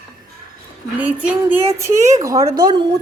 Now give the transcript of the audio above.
Bleaching দিয়েছি, ঘরদোর।